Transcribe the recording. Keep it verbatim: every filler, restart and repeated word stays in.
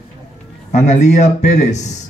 Analía Pérez.